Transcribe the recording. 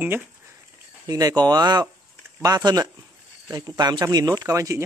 Nhé. Hình này có 3 thân ạ. Đây cũng 800.000 nốt các anh chị nhé.